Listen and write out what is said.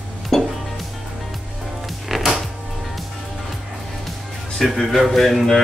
Zit dit ook in.